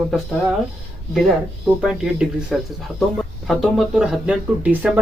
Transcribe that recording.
ಸ್ಥಳ Bidar, 2.8 degree Celsius. 1918 December.